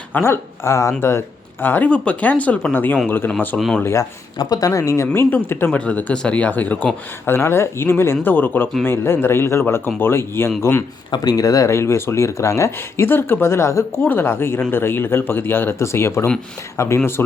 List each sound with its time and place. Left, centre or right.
0.1 s speech: left
1.6 s speech: left
4.4 s speech: left
4.8 s speech: left; by 6.9 s centre
7.3 s speech: left
11.1 s speech: left
14.0 s speech: left